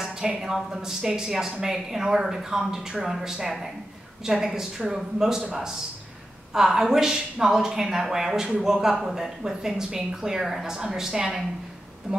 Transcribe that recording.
To take and all of the mistakes he has to make in order to come to true understanding, which I think is true of most of us. I wish knowledge came that way. I wish we woke up with it, with things being clear and us understanding the more.